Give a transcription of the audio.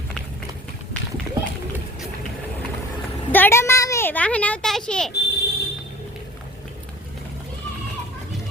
દડમ આવે, વાહન આવતા છે.